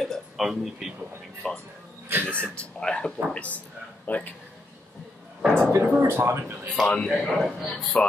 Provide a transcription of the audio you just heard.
The only people having fun in this entire place. Like, It's a bit of a retirement village. Fun, fun.